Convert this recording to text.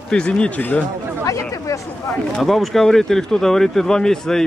Ты зенитчик, да? А я тебе шукаю. А бабушка говорит, или кто-то говорит, ты 2 месяца.